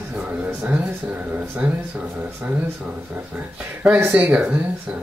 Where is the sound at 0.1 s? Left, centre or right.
Centre.